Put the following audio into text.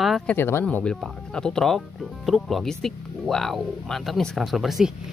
Paket ya teman, mobil paket atau truk logistik. Wow, mantap nih, sekarang sudah bersih.